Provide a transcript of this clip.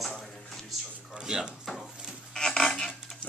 Again, because you just served the card. Yeah. Okay.